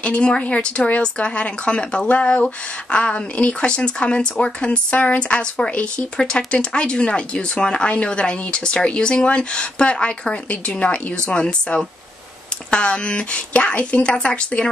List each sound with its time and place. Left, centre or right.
0.0 s speech: centre